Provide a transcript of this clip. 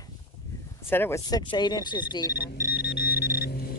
Said it was 6-8 inches deep.